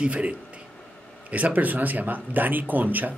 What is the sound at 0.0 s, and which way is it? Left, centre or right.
Speech, right.